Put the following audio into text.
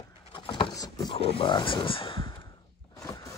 Super cool boxes.